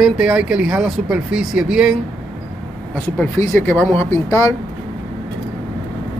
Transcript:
Hay que lijar la superficie bien, la superficie que vamos a pintar.